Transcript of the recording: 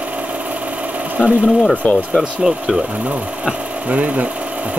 It's not even a waterfall. It's got a slope to it. I know. But I